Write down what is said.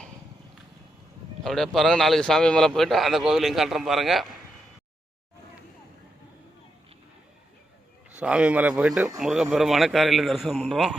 அப்படியே பாருங்கள். நாளைக்கு சாமி மலை போயிட்டு அந்த கோவிலையும் காட்டுறோம் பாருங்கள். சாமி மலை போயிட்டு முருகப்பெருமானை காலையில் தரிசனம் பண்ணுறோம்.